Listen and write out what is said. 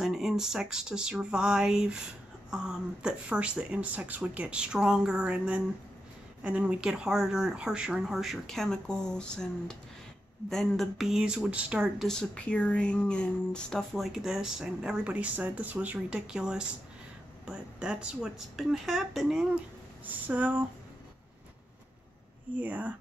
And insects to survive. That first the insects would get stronger, and then we'd get harder and harsher and harsher chemicals, and then the bees would start disappearing and stuff like this. And everybody said this was ridiculous, but that's what's been happening. So yeah.